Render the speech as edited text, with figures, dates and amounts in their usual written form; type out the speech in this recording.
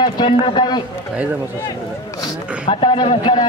चेंडू काही हातामध्ये बसला नाही.